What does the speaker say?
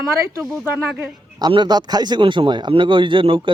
আমার একটু বোঝান আগে। আপনার দাঁত খাইছে কোন সময়? আপনাকে ওই যে নৌকা।